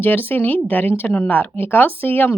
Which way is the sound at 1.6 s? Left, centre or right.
Left.